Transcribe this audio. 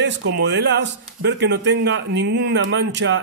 Como del as, ver que no tenga ninguna mancha.